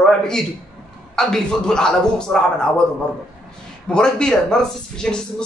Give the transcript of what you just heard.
واقع بإيده، ugly football على أبوه بصراحة من عواد النهارده. مباراة كبيرة النهارده. سيسي فرجاني ساسي.